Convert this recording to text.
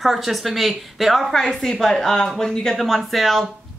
Purchase for me. They are pricey, but when you get them on sale,